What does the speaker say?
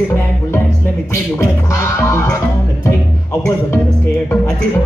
Sit back, relax, let me tell you what's crack. We went on a date, I was a little scared. I didn't.